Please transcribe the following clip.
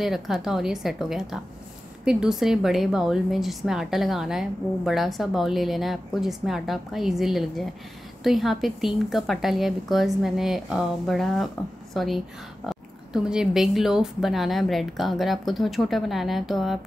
रखा था और ये सेट हो गया था। फिर दूसरे बड़े बाउल में जिसमें आटा लगाना है वो बड़ा सा बाउल ले लेना है आपको, जिसमें आटा आपका इजीली लग जाए। तो यहाँ पे 3 कप आटा लिया है because मैंने तो मुझे बिग लोफ बनाना है ब्रेड का। अगर आपको थोड़ा छोटा बनाना है तो आप